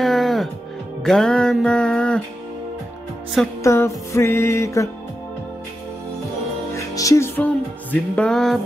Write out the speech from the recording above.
Ghana, South Africa. She's from Zimbabwe.